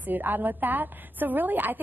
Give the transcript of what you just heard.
Suit on with that. So really, I think.